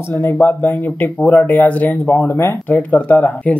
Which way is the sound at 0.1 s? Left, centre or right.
Left.